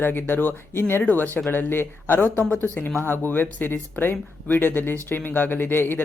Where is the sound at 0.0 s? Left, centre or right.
Left.